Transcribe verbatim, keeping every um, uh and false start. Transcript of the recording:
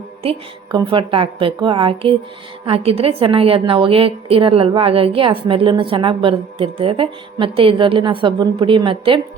Comfort ಹಾಕಬೇಕು. ಹಾಕಿ ಹಾಕಿದರೆ ಚೆನ್ನಾಗಿ ಅದನ್ನ ಹೊಗೆ ಇರಲ್ಲಲ್ವ, ಹಾಗಾಗಿ ಆ ಸ್ಮೆಲ್ಲನ್ನು ಚೆನ್ನಾಗಿ ಬರ್ತಿರ್ತದೆ. ಮತ್ತು ಇದರಲ್ಲಿ ನಾವು ಸಬೂನು ಪುಡಿ ಮತ್ತು.